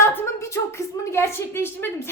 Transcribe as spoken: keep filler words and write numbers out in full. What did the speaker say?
Hayatımın birçok kısmını gerçekleştirmedim.